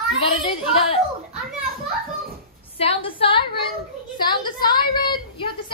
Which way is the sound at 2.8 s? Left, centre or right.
Left.